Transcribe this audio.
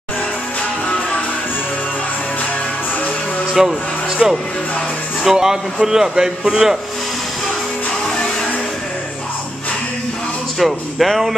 Let's go. Let's go. Let's go, Ogden. Put it up, baby. Put it up. Let's go. Down.